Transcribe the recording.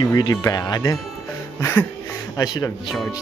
Really bad. I should have charged.